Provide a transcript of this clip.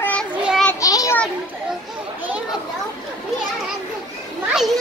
We are at Aeon. We are at my.